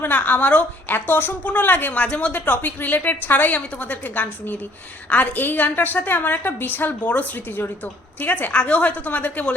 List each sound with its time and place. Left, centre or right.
0.0 s a woman's voice: left